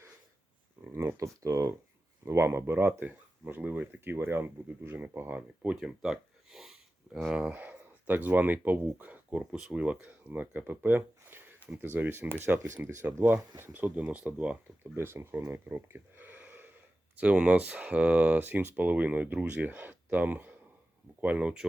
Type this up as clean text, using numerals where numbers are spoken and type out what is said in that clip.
Ну, тобто вам обирати, можливо, і такий варіант буде дуже непоганий. Потім так званий павук, корпус вилок на КПП МТЗ 80, 82, 892, тобто без синхронної коробки. Це у нас 7,5, друзі. Там буквально вчора.